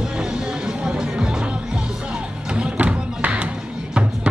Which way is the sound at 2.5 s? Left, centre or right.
Centre.